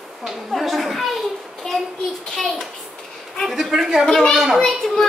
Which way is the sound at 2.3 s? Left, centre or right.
Centre.